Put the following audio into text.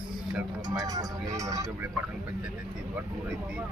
Shelter ಒಂದು ಮಾಡಿಕೊಡ್ರಿ. ವೆಂಕಟಹುಬ್ಳಿ ಪಟ್ಟಣ ಪಂಚಾಯತ್ ಐತಿ, ದೊಡ್ಡ ಊರು ಐತಿ.